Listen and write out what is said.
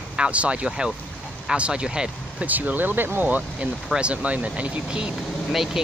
Outside your health, outside your head, puts you a little bit more in the present moment. And if you keep making